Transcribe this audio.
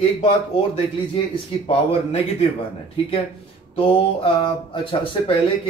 एक बात और देख लीजिए, इसकी पावर -1 है, ठीक है। तो अच्छा, इससे पहले कि